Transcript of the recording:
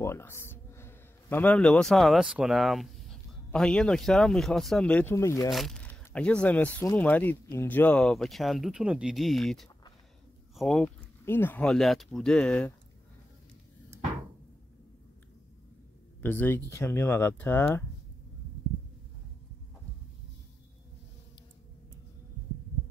بالاست. من برم لباسم عوض کنم. یه نکته هم می‌خواستم بهتون بگم. اگه زمستون اومدید اینجا و کندوتون رو دیدید، خب این حالت بوده. بذارید یکم بیام عقب‌تر.